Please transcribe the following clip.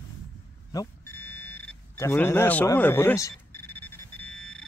Nope. We're in there somewhere, buddy.